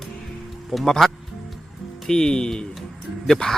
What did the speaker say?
ผมมาพัก ที่ เดอะพา